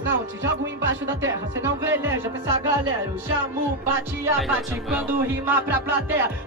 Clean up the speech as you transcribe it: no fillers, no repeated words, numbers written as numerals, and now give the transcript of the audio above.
Não, te jogo embaixo da terra, cê não veleja pra essa galera. Eu chamo, bate a bate quando rima pra plateia.